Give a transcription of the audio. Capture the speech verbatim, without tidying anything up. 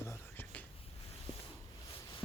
이렇게.